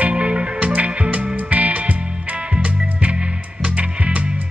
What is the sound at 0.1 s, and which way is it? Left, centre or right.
Music, right.